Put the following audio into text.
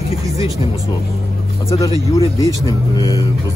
Фізичним особам, а це навіть юридичним.